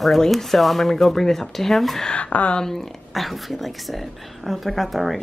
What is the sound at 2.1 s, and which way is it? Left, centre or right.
Speech, left.